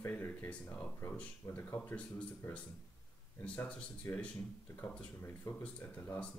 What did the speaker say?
Failure case in our approach when the copters lose the person. In such a situation, the copters remain focused at the last